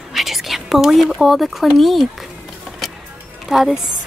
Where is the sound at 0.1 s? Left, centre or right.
Centre.